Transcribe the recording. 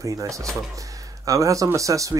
Pretty nice as well. We have some accessories.